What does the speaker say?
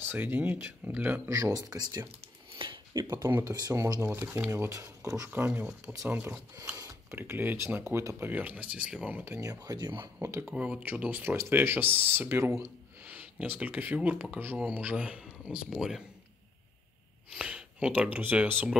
Соединить для жесткости. И потом это все можно вот такими вот кружками вот по центру приклеить на какую-то поверхность, если вам это необходимо. Вот такое вот чудо-устройство. Я сейчас соберу несколько фигур, покажу вам уже в сборе. Вот так, друзья, я собрал.